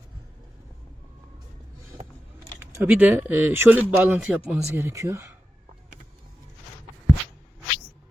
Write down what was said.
Bir de şöyle bir bağlantı yapmanız gerekiyor.